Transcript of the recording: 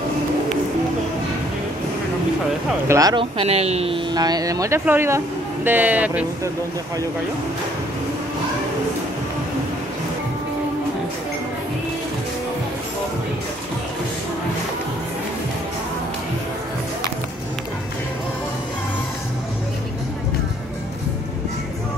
Una camisa de esa, ¿verdad? Claro, en el mall de Florida. De aquí. La pregunta es dónde fallo cayó.